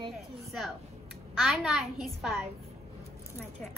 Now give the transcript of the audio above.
So, I'm 9, he's 5. My turn.